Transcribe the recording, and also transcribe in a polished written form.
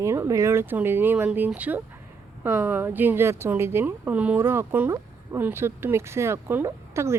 ಏನು ಬೆಳ್ಳುಳ್ಳಿ ತೊಗೊಂಡಿದ್ದೀನಿ, 1 ಇಂಚು ಜಿಂಜರ್ ತೊಗೊಂಡಿದ್ದೀನಿ. ಒಂದು ಮೂರು ಹಾಕ್ಕೊಂಡು ಒಂದು ಸುತ್ತು ಮಿಕ್ಸಿ ಹಾಕ್ಕೊಂಡು ತೆಗ್ದು.